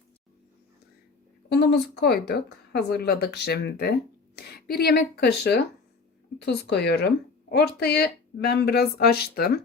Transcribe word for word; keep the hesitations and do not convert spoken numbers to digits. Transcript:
Unumuzu koyduk. Hazırladık şimdi. Bir yemek kaşığı tuz koyuyorum. Ortayı ben biraz açtım.